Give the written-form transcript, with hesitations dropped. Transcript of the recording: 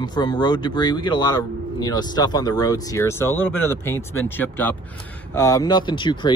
From road debris. We get a lot of, you know, stuff on the roads here. So a little bit of the paint's been chipped up. Nothing too crazy.